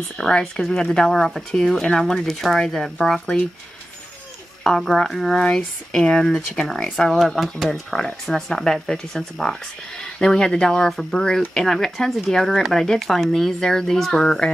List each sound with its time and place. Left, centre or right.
0.2 s speech: centre
4.6 s speech: centre